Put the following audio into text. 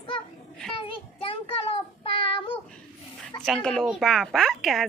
చంకలో పాము. చంకలో పాప. క్యాచ్.